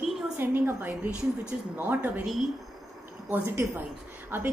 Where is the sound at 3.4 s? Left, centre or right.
Right.